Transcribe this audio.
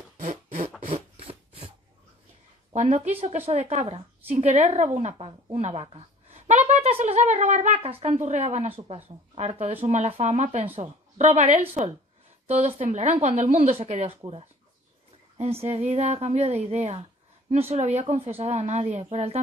Cuando quiso queso de cabra, sin querer robó una vaca. ¡Malapata solo sabe robar vacas!, canturreaban a su paso. Harto de su mala fama, pensó: robaré el sol. Todos temblarán cuando el mundo se quede a oscuras. Enseguida cambió de idea. No se lo había confesado a nadie, pero al